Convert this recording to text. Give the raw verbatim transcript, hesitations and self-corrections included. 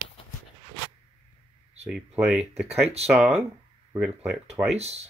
So you play the kite song. We're gonna play it twice.